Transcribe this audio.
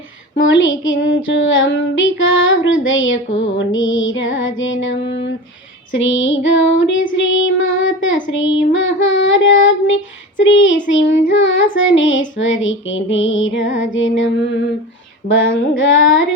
మొలికించు అంబికా హృదయకు నీరాజనం. శ్రీ గౌరి శ్రీమాత శ్రీ మహారాజ్ఞి శ్రీ సింహాసనేశ్వరికి నీరాజనం. బంగారు.